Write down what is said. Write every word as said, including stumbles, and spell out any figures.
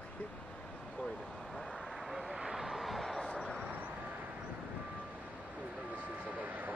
Koydu.